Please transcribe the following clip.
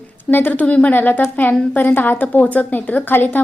नाहीतर तुम्ही म्हणाल आता फॅनपर्यंत हात पोहोचत नाही तर खाली.